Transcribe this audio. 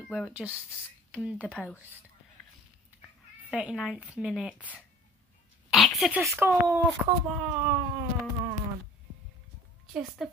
Where it just skimmed the post. 39th minute. Exeter score! Come on! Just a